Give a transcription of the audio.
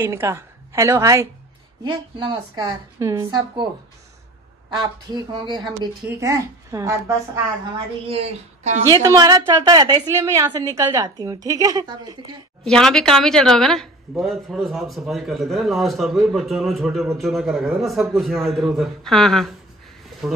इनका। Hello hi, ये नमस्कार सबको, आप ठीक होंगे, हम भी ठीक हैं। और बस आज हमारी ये काम ये तुम्हारा चलता रहता है, इसलिए मैं यहाँ से निकल जाती हूँ, ठीक है। यहाँ भी काम ही चल रहा होगा ना? बस थोड़ा साफ सफाई कर लेते हैं ना लास्ट। अब बच्चों ने, छोटे बच्चों ने कर रखा था ना सब कुछ यहाँ इधर उधर। हाँ हाँ। थोड़ा।